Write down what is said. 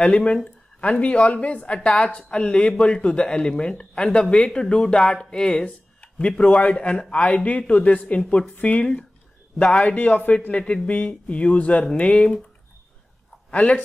Element, and we always attach a label to the element, and the way to do that is we provide an ID to this input field. The ID of it, let it be username, and let's